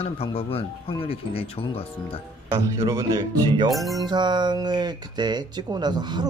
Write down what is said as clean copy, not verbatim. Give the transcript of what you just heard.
방법은 확률이 굉장히 적은 것 같습니다. 여러분들 지금 영상을 그때 찍고 나서 하루